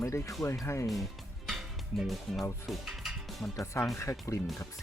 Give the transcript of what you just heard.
ไม่ได้ช่วยให้ หมูของเราสุก มันจะสร้างแค่กลิ่นกับ